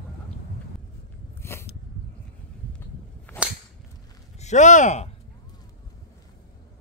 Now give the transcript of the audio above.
샤!